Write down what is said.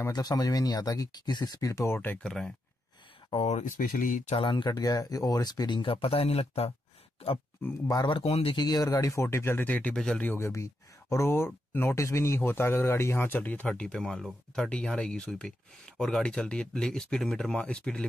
मतलब समझ में नहीं आता कि किस स्पीड पे ओवरटेक कर रहे हैं। और स्पेशली चालान कट गया ओवर स्पीडिंग का, पता ही नहीं लगता। अब बार बार कौन देखेगी, अगर गाड़ी 40 पे चल रही थी 80 पे चल रही होगी अभी, और वो नोटिस भी नहीं होता। अगर गाड़ी यहाँ चल रही है 30 पे, मान लो 30 यहाँ रहेगी सुई पे, और गाड़ी चल रही है स्पीड